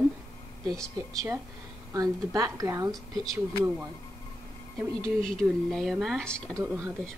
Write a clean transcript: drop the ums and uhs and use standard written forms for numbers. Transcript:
This picture, and the background picture with no one. Then what you do is you do a layer mask. I don't know how this